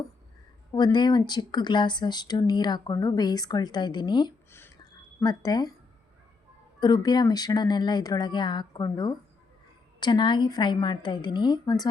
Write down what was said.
ಒಂದೇ ಒಂದು ಚಿಕ್ಕ ಗ್ಲಾಸಷ್ಟು ನೀರು ಹಾಕ್ಕೊಂಡು ಬೇಯಿಸ್ಕೊಳ್ತಾ ಇದ್ದೀನಿ. ಮತ್ತು ರುಬ್ಬಿರೋ ಮಿಶ್ರಣನೆಲ್ಲ ಇದರೊಳಗೆ ಹಾಕ್ಕೊಂಡು ಚೆನ್ನಾಗಿ ಫ್ರೈ ಮಾಡ್ತಾಯಿದ್ದೀನಿ. ಒಂದು.